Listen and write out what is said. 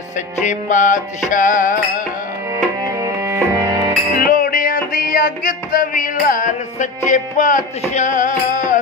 सच्चे पातशाह। लोड़ियां दी अग तवी लाल सच्चे पातशाह।